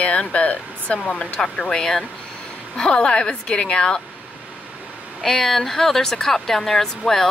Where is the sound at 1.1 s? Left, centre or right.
Left.